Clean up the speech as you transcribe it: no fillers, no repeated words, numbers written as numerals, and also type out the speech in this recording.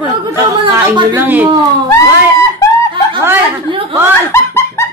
Gusto mo ng Kakain nyo lang eh. Hoy! Hoy! Paul!